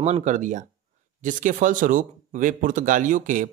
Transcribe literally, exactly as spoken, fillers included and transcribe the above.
कर दिया, जिसके फलस्वरूप वे पुर्तगालियों के।